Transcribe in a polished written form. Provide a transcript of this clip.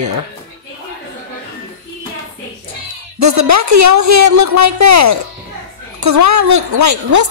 Does the back of your head look like that? Cause why I look like, what's